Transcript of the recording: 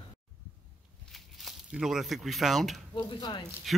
You know what I think we found? What we find?